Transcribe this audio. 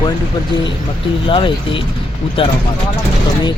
Point ઉપર જે material આવે તે ઉતારવા માટે. તો અમે.